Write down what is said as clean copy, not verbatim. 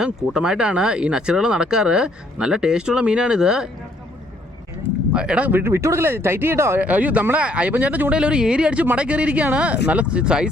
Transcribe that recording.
കൂട്ടമായിട്ടാണ് ഈ നച്ചറുകൾ നടക്കാറ്. നല്ല ടേസ്റ്റുള്ള മീനാണിത്. എടാ വിട്ടുകൊടുക്കില്ലേ, ടൈറ്റ് ചെയ്യട്ടോ. അയ്യോ, നമ്മളെ അയ്യപ്പൻ ചേട്ടന്റെ ചൂണ്ടയിൽ ഒരു ഏരിയ അടിച്ച് മട കയറിയിരിക്കുകയാണ്. നല്ല സൈസ്.